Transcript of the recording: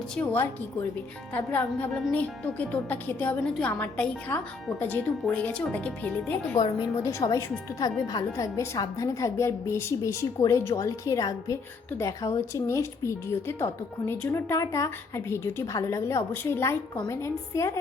ও আর কি করবে। তারপরে আমি ভাবলাম নে তোকে তোরটা খেতে হবে না, তুই আমারটাই খা, ওটা যেহেতু পড়ে গেছে ওটাকে ফেলে দে। তো গরমের মধ্যে সবাই সুস্থ থাকবে, ভালো থাকবে, সাবধানে থাকবে আর বেশি বেশি করে জল খেয়ে রাখবে। তো দেখা হচ্ছে নেক্সট ভিডিওতে, ততক্ষণের জন্য টাটা। আর ভিডিওটি ভালো লাগলে অবশ্যই like, comment and share.